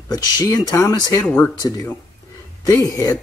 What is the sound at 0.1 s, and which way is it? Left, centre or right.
Speech, centre.